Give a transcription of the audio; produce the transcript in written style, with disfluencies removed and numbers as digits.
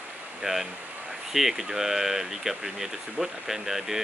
Dan akhir kejuaraan Liga Premier tersebut akan ada